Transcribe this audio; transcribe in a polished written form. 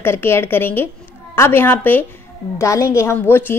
करके ऐड करेंगे। अब यहाँ पे डालेंगे हम वो चीज़।